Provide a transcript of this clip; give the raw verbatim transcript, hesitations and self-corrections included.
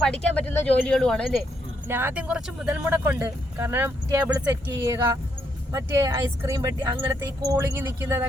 പഠിക്കാൻ പറ്റുന്ന ജോലികളുമാണ് അല്ലേ? പിന്നെ ആദ്യം കുറച്ച് മുതൽ മുടക്കുണ്ട്. കാരണം ടേബിൾ സെറ്റ് ചെയ്യുക, മറ്റേ ഐസ്ക്രീം പെട്ടി, അങ്ങനത്തെ ഈ കൂളിംഗ് നിൽക്കുന്നതൊക്കെ.